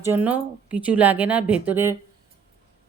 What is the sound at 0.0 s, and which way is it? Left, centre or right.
A woman's voice, centre.